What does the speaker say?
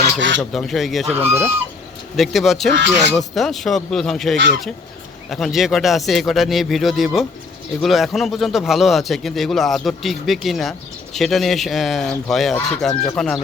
সেগুলো সব ধ্বংস হয়ে গিয়েছে বন্ধুরা, দেখতে পাচ্ছেন কী অবস্থা, সবগুলো ধ্বংস হয়ে গিয়েছে। এখন যে কটা আছে এই কটা নিয়ে ভিডিও দিব। এগুলো এখনও পর্যন্ত ভালো আছে, কিন্তু এগুলো আদৌ টিকবে কি না সেটা নিয়ে ভয়ে আছি। কারণ যখন আমি